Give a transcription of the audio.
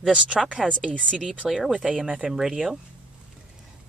This truck has a CD player with AM/FM radio.